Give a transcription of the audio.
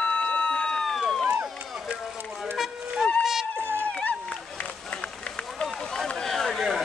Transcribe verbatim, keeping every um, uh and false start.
Out there on the water. Very good.